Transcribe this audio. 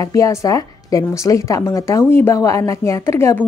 Biasa dan Muslih tak mengetahui bahwa anaknya tergabung.